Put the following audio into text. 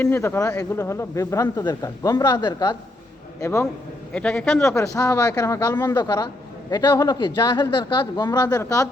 চিহ্নিত করা, এগুলো হলো বিভ্রান্তদের কাজ, গোমরাহদের কাজ। এবং এটাকে কেন্দ্র করে সাহাবা একরাম গালমন্দ করা, এটাও হলো কি জাহেলদের কাজ, গোমরাহদের কাজ।